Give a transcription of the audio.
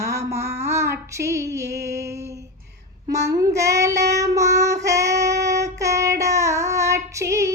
காமாட்சியே மங்களமாக கடாட்சி.